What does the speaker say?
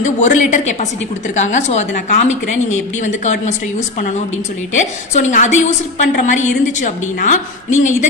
1 litre capacity கொடுத்துருக்காங்க. So அதை நான் காமிக்கிறேன், நீங்க எப்படி வந்து curd master use பண்ணணும் அப்படின்னு சொல்லிட்டு. ஸோ நீங்க அது யூஸ் பண்ற மாதிரி இருந்துச்சு அப்படின்னா நீங்க இதை